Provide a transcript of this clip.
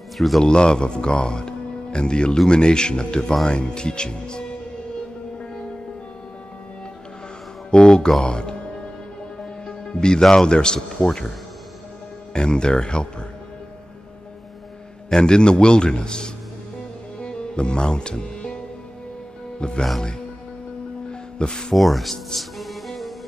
Through the love of God and the illumination of divine teachings. O God, be Thou their supporter and their helper. And in the wilderness, the mountain, the valley, the forests,